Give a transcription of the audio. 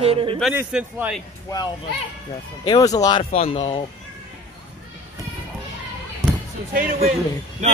We've been here since like 12. Yeah. It was a lot of fun though. Pay to win.